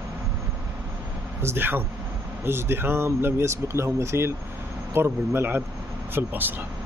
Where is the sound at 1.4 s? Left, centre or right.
Right.